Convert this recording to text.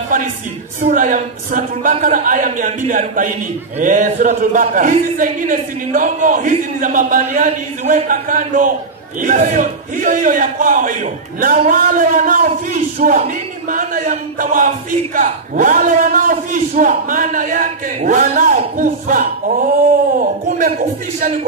Farisi, sura ya Suratul Bakara aya 240. Suratul Bakara. Hizi zingine si ni ndogo, hizi ni za mabaniani, hizi weka kando. Hiyo hiyo ya kwao hiyo. Na wale wanaofishwa. Nini maana ya mtawafika? Wale wanaofishwa maana yake wanaokufa. Oh, kumbe kufisha ni.